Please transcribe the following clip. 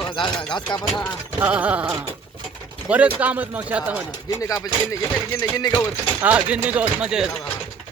घास कापायचा. हा हा हा बरेच काम आहेत मग शेतामध्ये. गिन्नी कापायची, गिन्नी गिन्नी गिन्नी गिन्नी गवत. हा, गिन्नी गवत म्हणजे. हा.